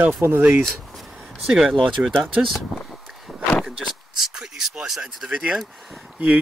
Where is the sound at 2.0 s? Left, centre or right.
Right.